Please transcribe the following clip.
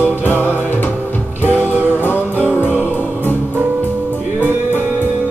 Die, killer on the road. Yeah.